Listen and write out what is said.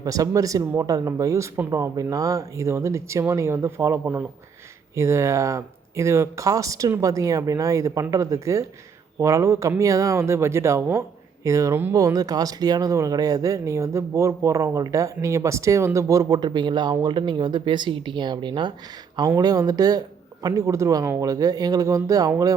இப்போ submersible motor நம்ம use பண்ணுறோம் அப்படின்னா இது வந்து நிச்சயமாக நீங்கள் வந்து ஃபாலோ பண்ணணும். இது இது காஸ்ட்டுன்னு பார்த்தீங்க அப்படின்னா இது பண்ணுறதுக்கு ஓரளவு கம்மியாக தான் வந்து பட்ஜெட் ஆகும். இது ரொம்ப வந்து காஸ்ட்லியானது ஒன்று கிடையாது. நீங்கள் வந்து போர் போடுறவங்கள்ட்ட, நீங்கள் ஃபஸ்ட்டே வந்து போர் போட்டிருப்பீங்கள்ல, அவங்கள்ட்ட நீங்கள் வந்து பேசிக்கிட்டீங்க அப்படின்னா அவங்களே வந்துட்டு பண்ணி கொடுத்துருவாங்க உங்களுக்கு. எங்களுக்கு வந்து அவங்களே.